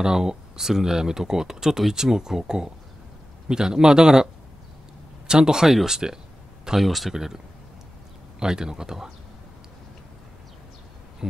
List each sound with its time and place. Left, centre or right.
0.0 s speech: centre
5.3 s speech: centre
6.8 s speech: centre
7.2 s speech: centre